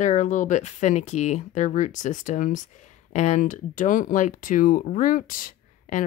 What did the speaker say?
They're a little bit finicky, their root systems, and don't like to root and